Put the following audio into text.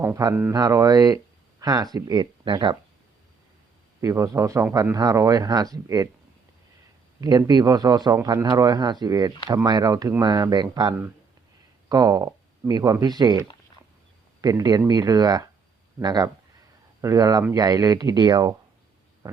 2551 นะครับ ปีพศ 2551 เหรียญปีพศ 2551 ทำไมเราถึงมาแบ่งปัน ก็มีความพิเศษ เป็นเหรียญมีเรือนะครับ เรือลำใหญ่เลยทีเดียว